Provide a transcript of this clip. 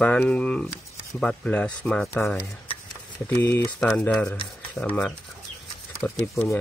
Depan 14 mata ya. Jadi standar sama seperti punya.